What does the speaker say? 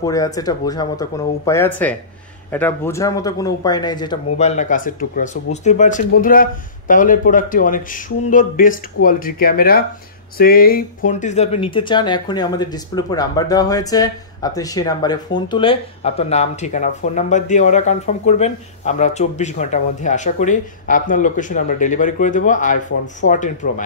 পড়ে আছে, এটা বোঝার মতো কোনো উপায় আছে? এটা বোঝার মতো কোনো উপায় নাই যে এটা মোবাইল না কাঁচের টুকরা। সো বুঝতেই পারছেন বন্ধুরা, তাহলে প্রোডাক্টটি অনেক সুন্দর, বেস্ট কোয়ালিটির ক্যামেরা। সো এই ফোনটি যদি আপনি নিতে চান, এখনই আমাদের ডিসপ্লের উপর নাম্বার দেওয়া হয়েছে, আপনি সেই নাম্বারে ফোন তুলে আপনার নাম, ঠিকানা, ফোন নাম্বার দিয়ে অর্ডার কনফার্ম করবেন। আমরা 24 ঘন্টার মধ্যে আশা করি আপনার লোকেশনে আমরা ডেলিভারি করে দেবো iPhone 14 Pro Max।